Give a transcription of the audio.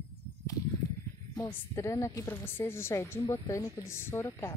Mostrando aqui para vocês o Jardim Botânico de Sorocaba.